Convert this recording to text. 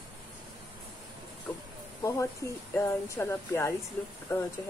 बहुत ही इंशाल्लाह प्यारी सी लुक जो है।